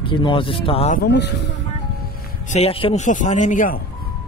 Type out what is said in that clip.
Aqui nós estávamos. Isso aí acho que era um sofá, né, Miguel?